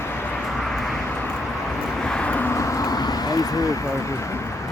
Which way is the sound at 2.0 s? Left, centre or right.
Centre.